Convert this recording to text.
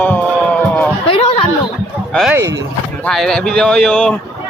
เฮ้ยโทรศัพท์หนู เฮ้ย ถ่ายวิดีโออยู่